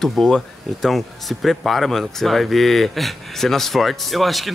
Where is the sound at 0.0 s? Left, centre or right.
Centre.